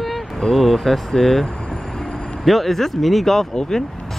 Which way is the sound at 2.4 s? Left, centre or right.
Centre.